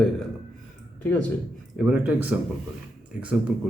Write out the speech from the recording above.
গেল, ঠিক আছে? এবার একটা এক্সাম্পল করি। এক্সাম্পল।